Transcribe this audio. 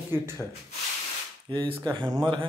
Kit है। ये इसका हैमर है।